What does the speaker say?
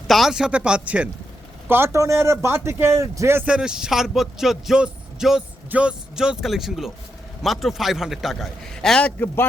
তার সাথে পাচ্ছেন কটনের বাটিকের ড্রেসের সর্বোচ্চ জোস জোস জোস জোস কালেকশনগুলো মাত্র 500 টাকায়। এক।